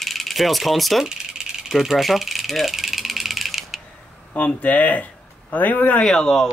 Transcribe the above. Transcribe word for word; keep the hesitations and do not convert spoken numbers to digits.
Feels constant. Good pressure. Yeah. I'm dead. I think we're gonna get a lot of